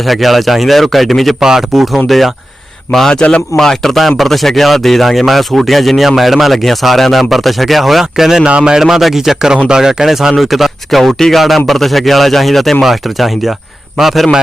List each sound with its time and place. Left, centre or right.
0.0 s speech: centre
1.4 s a man's voice: centre
3.2 s speech: left
3.6 s speech: centre
8.4 s speech: centre
8.8 s a man's voice: centre